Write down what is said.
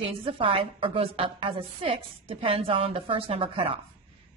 Stays as a 5 or goes up as a 6, depends on the first number cut off.